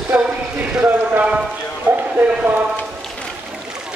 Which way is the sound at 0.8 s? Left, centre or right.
Right.